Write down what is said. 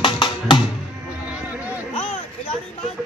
हाँ खिलाड़ी।